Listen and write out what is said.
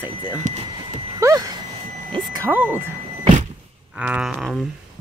Take them. Whew, it's cold.